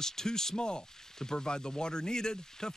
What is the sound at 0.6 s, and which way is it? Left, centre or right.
Speech, left.